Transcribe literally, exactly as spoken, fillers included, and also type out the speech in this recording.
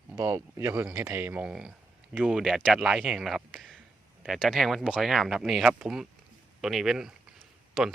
บ่อย่าเพิ่งเฮ็ดให้หมองอยู่แดดจัดหลายแห้งนะครับ แดดจัดแห้งมันบ่ค่อยงามนะครับนี่ครับ ผม ตัวนี้เป็น ต้น